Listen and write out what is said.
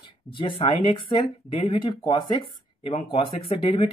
যে সাইন এক্সের derivative cos x এবং কস এক্সের ডেরিভেটিভ।